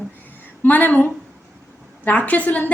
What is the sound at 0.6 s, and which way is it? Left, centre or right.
A woman's voice, left.